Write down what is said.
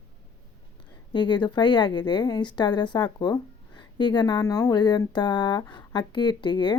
ಈಗ ಇದು ಫ್ರೈ ಆಗಿದೆ, ಇಷ್ಟಾದರೆ ಸಾಕು. ಈಗ ನಾನು ಉಳಿದಂಥ ಅಕ್ಕಿ ಹಿಟ್ಟಿಗೆ.